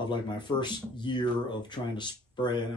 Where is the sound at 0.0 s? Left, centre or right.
Centre.